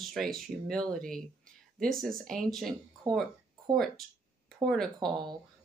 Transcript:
Demonstrates humility. This is ancient court protocol.